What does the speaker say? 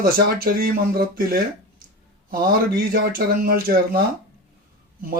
ദശാക്ഷരി മന്ത്രത്തിലെ 6 ബീജാക്ഷരങ്ങൾ ചേർന്ന.